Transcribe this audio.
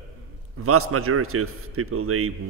Vast majority of people, they